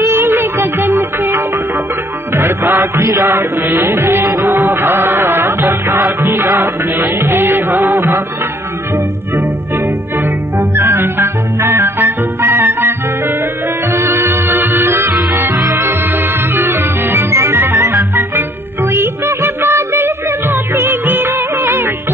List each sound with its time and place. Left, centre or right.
0.0 s music: right
3.6 s music: right
7.8 s music: right
10.6 s music: right
13.9 s music: right
16.5 s music: right